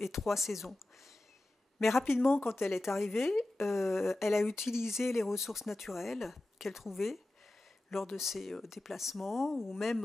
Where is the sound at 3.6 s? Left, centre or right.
Centre.